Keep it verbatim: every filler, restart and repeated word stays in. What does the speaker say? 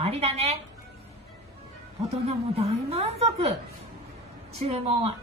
ありだね。大人も大満足。注文は。